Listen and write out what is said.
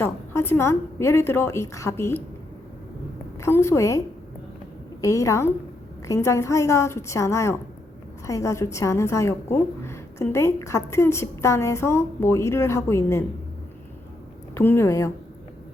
하지만 예를 들어 이 갑이 평소에 A랑 굉장히 사이가 좋지 않아요. 사이가 좋지 않은 사이였고, 근데 같은 집단에서 뭐 일을 하고 있는 동료예요.